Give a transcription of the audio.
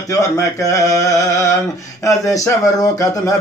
Ixtiyar meke. Ez ê şev ro ketime.